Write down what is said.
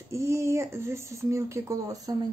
И this is Milky Gloss.